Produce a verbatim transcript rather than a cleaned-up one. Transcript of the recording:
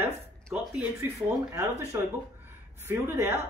Got the entry form out of the show book, filled it out.